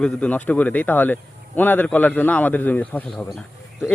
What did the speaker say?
যদি নষ্ট করে দেই তাহলে ওনাদের কলার জন্য আমাদের জমিতে ফসল হবে না। তো।